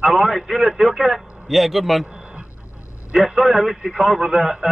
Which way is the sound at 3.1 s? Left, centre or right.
Centre.